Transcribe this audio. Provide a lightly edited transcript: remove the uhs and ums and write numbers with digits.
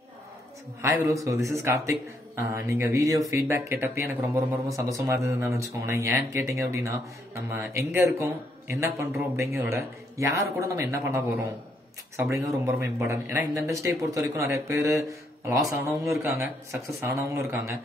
Hi bro, so this is Karthik. நீங்கள் video feedback கேட்டப்பே எனக்கு ரொம்ப ரொம்ப ரொம்ப சந்தோஷமாக இருந்ததுன்னு வச்சுக்கோங்களேன். ஏன் கேட்டிங்க அப்படின்னா, நம்ம எங்கே இருக்கோம், என்ன பண்ணுறோம் அப்படிங்கிறத விட யாரு கூட நம்ம என்ன பண்ண போகிறோம் ஸோ அப்படிங்கிறது ரொம்ப ரொம்ப இம்பார்ட்டன்ட். ஏன்னா இந்த இண்டஸ்ட்ரியை பொறுத்த வரைக்கும் நிறைய பேர் லாஸ் ஆனவங்களும் இருக்காங்க, சக்ஸஸ் ஆனவங்களும் இருக்காங்க.